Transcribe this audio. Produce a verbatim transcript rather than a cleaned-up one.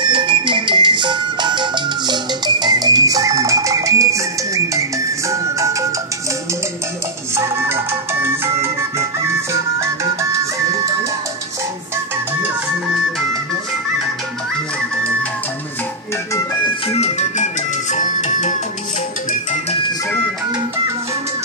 Esta tumba ya está situada en un lado que se llama muchas tumbas. Aquí lo que dicen en árabe es el nombre de Dios, el nombre de Dios, aquí está el nombre de Dios, y aquí dice Alá, ¿ok? Alá es Dios, es el nombre de Dios para el Islam, para los musulmanes. En, en todas las tumbas hay como estatuas, y ahorita vimos esta que decía, pues era la reina, pero.